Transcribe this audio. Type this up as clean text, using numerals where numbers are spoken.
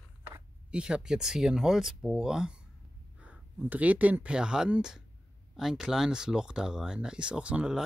Ich habe jetzt hier einen Holzbohrer und drehe den per Hand ein kleines Loch da rein. Da ist auch so eine